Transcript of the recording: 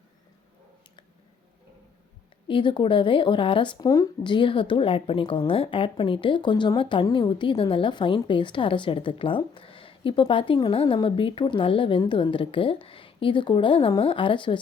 இது கூடவே ஒரு அரை ஸ்பூன் ஜீரகத்தூள் ஆட் பண்ணிக்கோங்க. ஆட் பண்ணிவிட்டு கொஞ்சமாக தண்ணி ஊற்றி இதை நல்லா ஃபைன் பேஸ்ட்டு அரைச்சி எடுத்துக்கலாம். இப்போ பார்த்திங்கன்னா நம்ம பீட்ரூட் நல்லா வெந்து வந்திருக்கு. இது கூட நம்ம அரைச்சி.